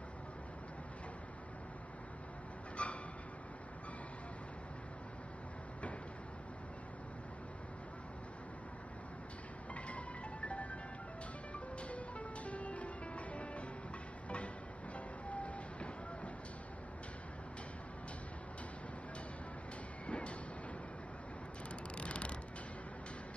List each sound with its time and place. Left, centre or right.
2.8 s a sound: left
9.8 s music: left
11.9 s music: left
15.2 s music: left
20.1 s music: left
21.9 s vehicle: left